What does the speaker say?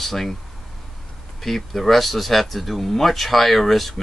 Wrestling, the wrestlers have to do much higher risk.